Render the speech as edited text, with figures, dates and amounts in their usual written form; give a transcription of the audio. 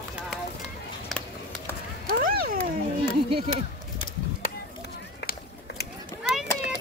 Hi.